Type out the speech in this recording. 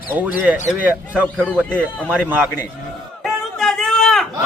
હોવું જોઈએ એવી સૌ ખેડૂત વતી અમારી માગણી. ખેડૂતના દેવા.